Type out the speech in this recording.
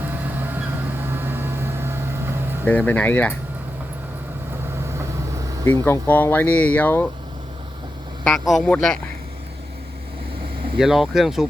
เดินไปไหนล่ะ ดินกองกองไว้นี่เดี๋ยว ตักออกหมดแหละ อย่ารอเครื่องสูบ